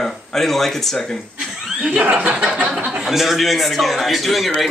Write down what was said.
I didn't like it second. I'm never doing that again. Actually. You're doing it right.